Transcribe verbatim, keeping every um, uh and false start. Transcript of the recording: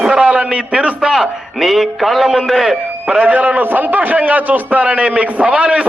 అవసరాలన్నీ తీరుస్తా, నీ కళ్ళ ముందే ప్రజలను సంతోషంగా చూస్తానని మీకు సవాలు.